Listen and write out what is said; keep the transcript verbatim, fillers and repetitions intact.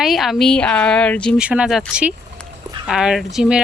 আমি আর জিম সোনা যাচ্ছি, আর জিমের।